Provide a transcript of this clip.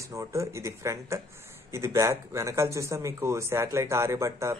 Note. ఇది front, ఇది back. వెనకాల చూస్తే మీకు శాటిలైట్ ఆర్యభట్ట.